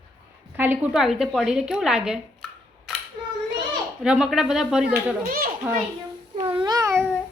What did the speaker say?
ખાલી ખોટું આવી રીતે પડીને કેવું લાગે? રમકડા બધા ભરી દો, ચલો. હા. મમ્મી.